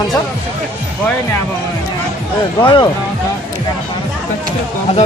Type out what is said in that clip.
गयो नि अब। ए गयो।